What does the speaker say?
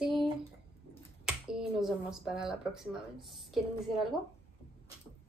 Sí. Y nos vemos para la próxima vez. ¿Quieren decir algo?